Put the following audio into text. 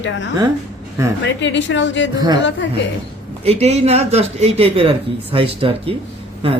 হ্যাঁ হ্যাঁ, মানে ট্রেডিশনাল যে দুলগুলো থাকে। এইটাই না, জাস্ট এই টাইপের আর কি, সাইজটা আর কি। হ্যাঁ।